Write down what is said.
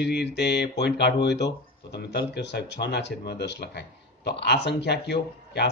રીતે પોઈન્ટ કાઢવો હોય તો તમે તરત કહો, સાહેબ, 6ના છેદમાં 10 લખાય. તો આ સંખ્યા કયો કે આ?